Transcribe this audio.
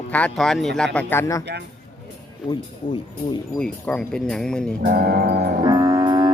ขาถอนนี่รับประกันเนาะ อุ้ยอุ้ยอุ้ยอุ้ยกล้องเป็นหยังมือนี่